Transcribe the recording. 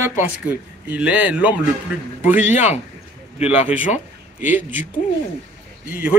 Pense qu'il est l'homme le plus brillant de la région et du coup, il